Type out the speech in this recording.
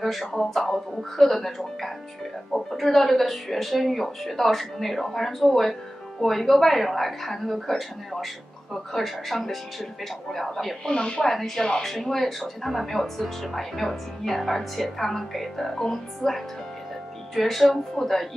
个时候早读课的那种感觉。我不知道这个学生有学到什么内容，反正作为我一个外人来看，那个课程内容是和课程上课的形式是非常无聊的，也不能怪那些老师，因为首先他们没有资质嘛，也没有经验，而且他们给的工资还特别的低，学生付的。